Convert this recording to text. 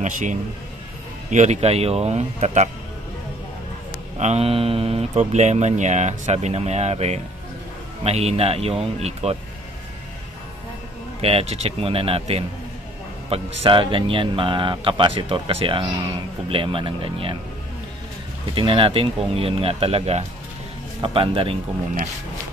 Machine. Eureka yung tatak. Ang problema niya, sabi ng may-ari, mahina yung ikot. Kaya check muna natin. Pag sa ganyan, mga capacitor kasi ang problema ng ganyan. Titingnan natin kung yun nga talaga. Papaandarin ko muna.